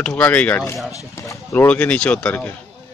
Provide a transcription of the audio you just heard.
ठोका गई गाड़ी रोड के नीचे उतर के।